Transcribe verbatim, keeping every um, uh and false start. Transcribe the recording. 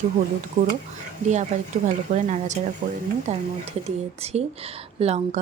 হলুদ গুঁড়ো দিয়ে আবার একটু ভালো করে নাড়াচাড়া করে নিয়ে তার মধ্যে দিয়েছি লঙ্কা।